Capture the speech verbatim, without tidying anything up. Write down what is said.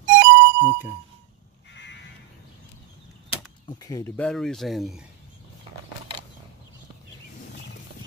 Okay. Okay, the battery's in.